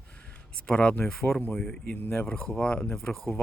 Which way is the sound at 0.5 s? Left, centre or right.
Centre.